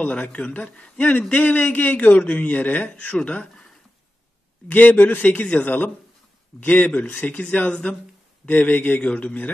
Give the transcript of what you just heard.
Olarak gönder. Yani DVG gördüğün yere şurada G bölü 8 yazalım. G bölü 8 yazdım. DVG gördüğüm yere.